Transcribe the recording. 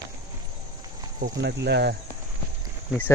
कोकणातला निसर्ग.